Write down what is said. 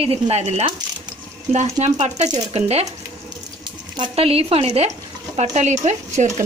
ചെയ്തിട്ടുണ്ടായിരുന്നില്ല. എന്താ ഞാൻ പട്ട ചേർക്കുന്നുണ്ട്. പട്ട ലീഫാണിത്. പട്ട ലീഫ് ചേർക്കുന്നുണ്ട്.